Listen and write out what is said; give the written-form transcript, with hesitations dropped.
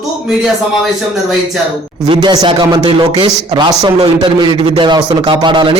Media సమావేశం నిర్వహించారు. విద్యాశాఖ మంత్రి లోకేష్ రాష్ట్రంలో ఇంటర్మీడియట్ విద్యా వ్యవస్థను కాపాడాలని.